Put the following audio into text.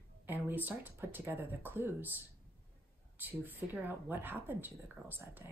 And we start to put together the clues to figure out what happened to the girls that day.